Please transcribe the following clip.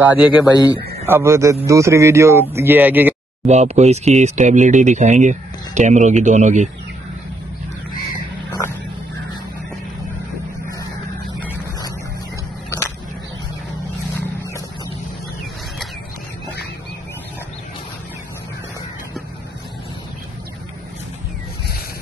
दिया कि भाई अब दूसरी वीडियो ये है कि अब आपको इसकी स्टेबिलिटी दिखाएंगे कैमरों की दोनों की।